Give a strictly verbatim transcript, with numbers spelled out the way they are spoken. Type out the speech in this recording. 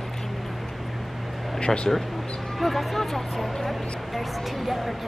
A Triceratops? No, that's not Triceratops. There's two different.